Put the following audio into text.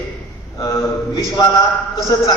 विश्वाला कसं.